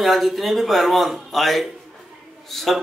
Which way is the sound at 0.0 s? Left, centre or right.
Centre.